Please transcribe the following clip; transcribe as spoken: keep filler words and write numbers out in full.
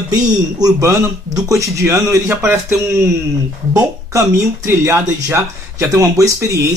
Bem urbana, do cotidiano. Ele já parece ter um bom caminho trilhado já, já tem uma boa experiência.